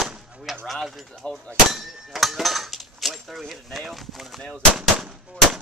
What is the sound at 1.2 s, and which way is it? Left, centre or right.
Speech, left.